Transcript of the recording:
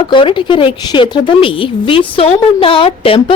ಕೊರಟಗೆರೆ ಕ್ಷೇತ್ರದಲ್ಲಿ V Somanna temple.